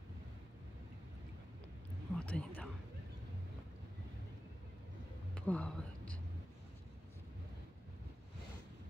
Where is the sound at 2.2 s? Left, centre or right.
Centre.